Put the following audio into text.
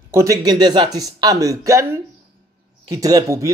Kote gen des atis amerikèn ki trè popilè.